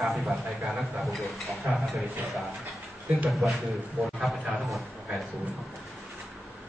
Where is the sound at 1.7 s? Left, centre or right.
Right.